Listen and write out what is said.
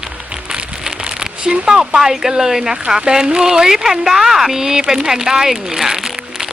ชิ้นต่อไปกันเลยนะคะ เป็นเฮ้ยแพนด้า นี่เป็นแพนด้าอย่างนี้นะ